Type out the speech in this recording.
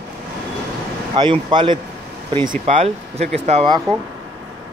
Hay un pallet principal, es el que está abajo.